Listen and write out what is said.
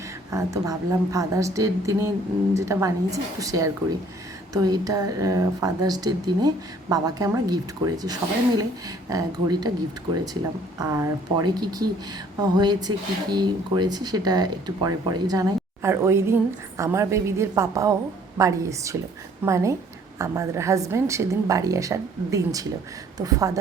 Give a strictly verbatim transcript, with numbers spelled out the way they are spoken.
তো ভাবলাম ফাদার্স ডের দিনে যেটা বানিয়েছি একটু শেয়ার করি। তো এটা ফাদার্স ডের দিনে বাবাকে আমরা গিফট করেছি, সবাই মিলে ঘড়িটা গিফট করেছিলাম। আর পরে কি কি হয়েছে, কি কি করেছি সেটা একটু পরে পরেই জানাই। আর ওই দিন আমার বেবিদের পাপাও বাড়ি এসেছিলো, মানে আমাদের হাজব্যান্ড সেদিন বাড়ি আসার দিন ছিল। তো ফাদার।